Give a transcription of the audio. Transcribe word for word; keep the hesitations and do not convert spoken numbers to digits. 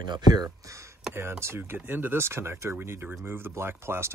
Up here. And to get into this connector, we need to remove the black plastic.